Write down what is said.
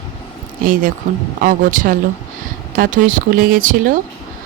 এই দেখুন অগোছালো। তাথই স্কুলে গেছিল।